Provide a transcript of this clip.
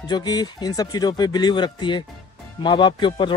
जो कि इन सब चीज़ों पे बिलीव रखती है, माँ बाप के ऊपर।